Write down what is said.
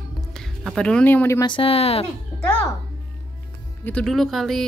Apa dulu nih yang mau dimasak? Nih, tuh. Itu dulu kali.